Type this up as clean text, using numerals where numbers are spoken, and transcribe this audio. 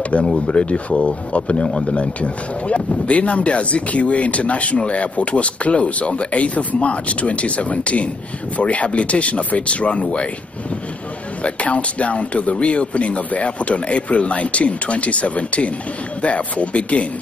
Then we'll be ready for opening on the 19th. The Nnamdi Azikiwe International Airport was closed on the 8th of March 2017 for rehabilitation of its runway. The countdown to the reopening of the airport on April 19, 2017 therefore begins.